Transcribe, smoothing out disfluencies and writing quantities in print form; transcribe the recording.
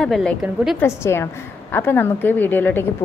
Bell icon കൂടി press ചെയ്യണം. അപ്പോൾ നമുക്ക് വീഡിയോയിലോട്ടേക്ക്.